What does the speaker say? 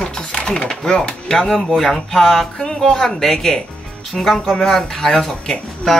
2스푼 넣고요. 양은 뭐 양파 큰 거 한 4개, 중간 거면 한 5개.